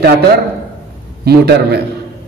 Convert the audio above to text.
Starter motor में।